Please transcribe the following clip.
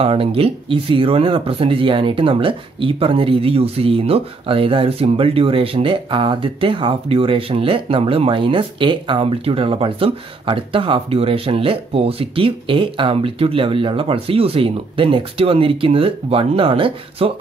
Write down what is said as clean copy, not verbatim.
ആണെങ്കിൽ ഈ സീറോനെ റെപ്രസെന്റ് ചെയ്യാനായിട്ട് നമ്മൾ ഈ പറഞ്ഞ രീതി യൂസ് ചെയ്യുന്നു. അതായത് ആ ഒരു സിമ്പിൾ ഡ്യൂറേഷന്റെ ആദ്യത്തെ ഹാഫ് ഡ്യൂറേഷനിൽ നമ്മൾ minus A amplitude ഉള്ള പൾസും അടുത്ത ഹാഫ് ഡ്യൂറേഷനിൽ positive A amplitude ലെവലിലുള്ള പൾസ് യൂസ് ചെയ്യുന്നു. Then next വന്നിരിക്കുന്നത് 1 ആണ്. സോ